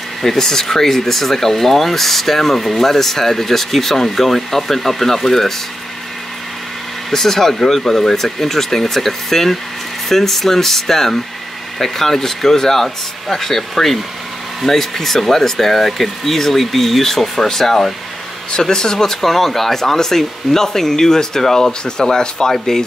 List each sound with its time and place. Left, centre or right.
0.2 s speech: centre
7.1 s speech: centre